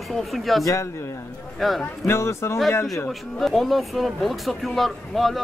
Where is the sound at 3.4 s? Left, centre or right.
Centre.